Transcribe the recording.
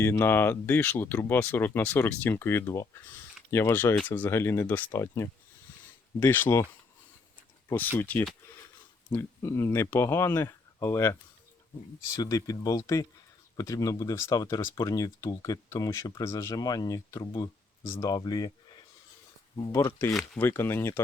На дишло труба 40 на 40 стінкою 2. Я вважаю, це взагалі недостатньо. Дишло, по суті, непогане, але сюди під болти потрібно буде вставити розпорні втулки, тому що при зажиманні трубу здавлює. Борти виконані.